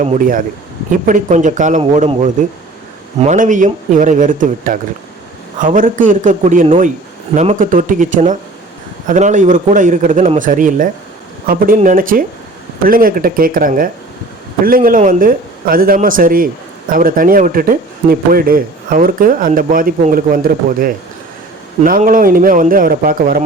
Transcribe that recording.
முடியாது. இப்படி கொஞ்ச காலம் ஓடும்பொழுது மனைவியும் இவரை வெறுத்து விட்டார்கள். அவருக்கு இருக்கக்கூடிய நோய் நமக்கு தொற்றிக்கிச்சுன்னா அதனால் இவர் கூட இருக்கிறது நம்ம சரியில்லை அப்படின்னு நினச்சி பிள்ளைங்க கிட்ட கேட்குறாங்க. பிள்ளைங்களும் வந்து அதுதாம்மா சரி, அவரை தனியாக விட்டுட்டு நீ போயிடு, அவருக்கு அந்த பாதிப்பு உங்களுக்கு வந்துட போகுது, நாங்களும் இனிமேல் வந்து அவரை பார்க்க வர.